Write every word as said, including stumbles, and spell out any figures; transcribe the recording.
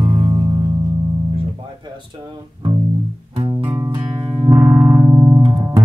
Here's our bypass tone.